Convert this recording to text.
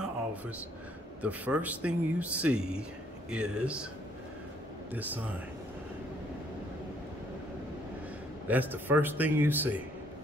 Office, the first thing you see is this sign. That's the first thing you see.